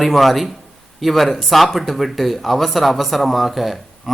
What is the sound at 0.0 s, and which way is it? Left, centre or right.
Speech, centre.